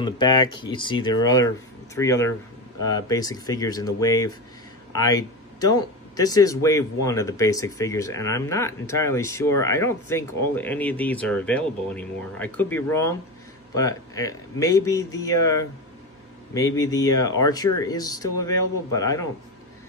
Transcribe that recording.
On the back, you see there are three other basic figures in the wave. This is wave one of the basic figures, and I'm not entirely sure. I don't think any of these are available anymore. I could be wrong, but maybe the Archer is still available, but I don't.